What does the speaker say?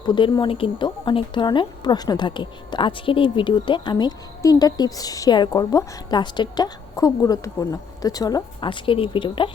ওদের মনে কিন্তু অনেক ধরনের প্রশ্ন থাকে। তো আজকের এই ভিডিওতে আমি তিনটা টিপস শেয়ার করব, লাস্টেরটা খুব গুরুত্বপূর্ণ। তো চলো আজকের এই ভিডিওটা।